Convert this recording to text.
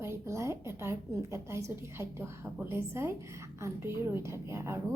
পাৰি পেলাই এটাই যদি খাদ্য খাবলৈ যায়, আনটোৱে ৰৈ থাকে আৰু।